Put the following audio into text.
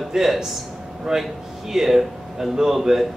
This right here a little bit.